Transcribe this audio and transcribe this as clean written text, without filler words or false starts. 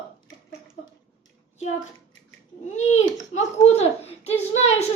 Як? Ні, Макута, ти знаєш, що